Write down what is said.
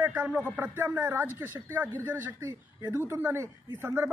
కాలంలో ఒక ప్రత్యామ్నాయ రాజకీయ శక్తిగా గిరిజన శక్తి ఎదుగుతుందని ఈ సందర్భంగా.